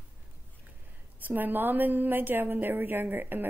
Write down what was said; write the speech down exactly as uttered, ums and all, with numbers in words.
So my mom and my dad when they were younger, and my